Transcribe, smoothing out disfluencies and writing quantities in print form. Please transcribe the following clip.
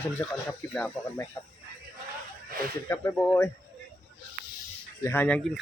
สำหรับก่อนครับ คลิปหน้าพ้อกันใหม่ครับ สวัสดีครับ บ๊ายบาย สิหาหยังกิน